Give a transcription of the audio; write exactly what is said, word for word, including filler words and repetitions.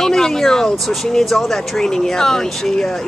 Only a year old, so she needs all that training yet, and Oh, yeah. she, uh,